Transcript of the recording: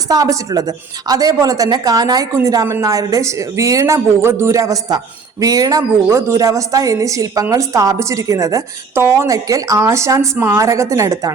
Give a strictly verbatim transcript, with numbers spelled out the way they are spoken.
സ്ഥാപിച്ചിട്ടുള്ളത്. അതേപോലെ തന്നെ കാനായി കുഞ്ഞിരാമൻ നായരുടെ വീണപൂവ്, ദുരവസ്ഥ, വീണപൂവ്, ദുരവസ്ഥ എന്നീ ശില്പങ്ങൾ സ്ഥാപിച്ചിരിക്കുന്നത് തോന്നയ്ക്കൽ ആശാൻ സ്മാരകത്തിനടുത്താണ്.